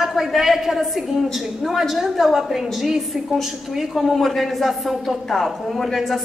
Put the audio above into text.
Com a ideia que era a seguinte: não adianta o Aprendiz se constituir como uma organização total, como uma organização